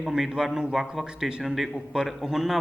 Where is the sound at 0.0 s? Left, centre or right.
Centre.